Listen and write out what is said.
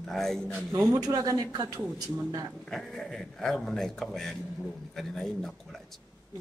Ayina. N'omutulaga ne katuuti munna. Aye munaye cover yali blown, kati naye nakola ki?